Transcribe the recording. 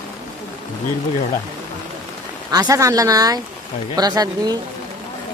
गिर बघ एवढा. असाच आणला नाही. होय काय? प्रसादनी.